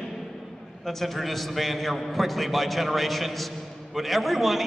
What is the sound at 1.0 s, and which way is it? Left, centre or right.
A man's voice, centre.